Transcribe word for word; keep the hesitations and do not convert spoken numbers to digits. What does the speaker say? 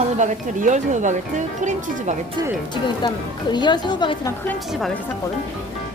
마늘 바게트, 리얼 새우 바게트, 크림치즈 바게트. 지금 일단 그 리얼 새우 바게트랑 크림치즈 바게트 샀거든.